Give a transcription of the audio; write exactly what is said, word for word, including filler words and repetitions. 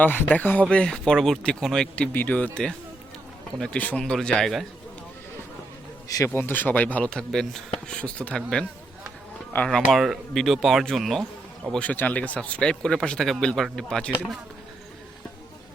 দেখা হবে পরবর্তী কোনো একটি ভিডিওতে, কোনো একটি সুন্দর জায়গায়। সে পর্যন্ত সবাই ভালো থাকবেন, সুস্থ থাকবেন। আর আমার ভিডিও পাওয়ার জন্য অবশ্যই চ্যানেলটিকে সাবস্ক্রাইব করে পাশে থাকা বেল বাটনটি বাজিয়ে দেবেন।